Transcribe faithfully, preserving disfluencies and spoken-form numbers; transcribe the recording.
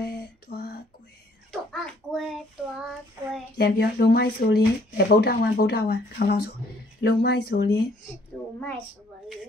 သွားကွယ် သွားကွယ်သွားကွယ် ပြန်ပြောလူမိုက်ဆိုရင်ဗုဒ္ဓဝံဗုဒ္ဓဝံခေါင်းခေါင်းဆိုလူမိုက်ဆိုရင် လူမိုက်ဆိုရင်။